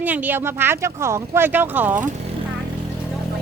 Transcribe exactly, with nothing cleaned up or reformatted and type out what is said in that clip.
อย่างเดียวมะพร้าวเจ้าของกล้วยเจ้าของ